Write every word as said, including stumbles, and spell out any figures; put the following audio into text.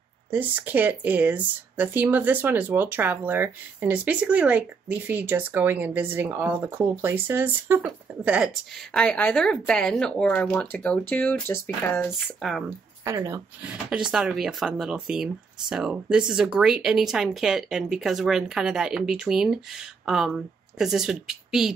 This kit is, the theme of this one is World Traveler, and it's basically like Leafy just going and visiting all the cool places that I either have been or I want to go to, just because, um, I don't know, I just thought it would be a fun little theme. So this is a great anytime kit, and because we're in kind of that in-between, um, because this would be